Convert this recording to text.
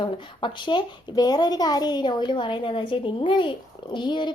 പക്ഷേ വേറൊരു കാര്യം ഈ നോവൽ പറയുന്നതെന്ന് വെച്ചാൽ നിങ്ങൾ ഈ ഒരു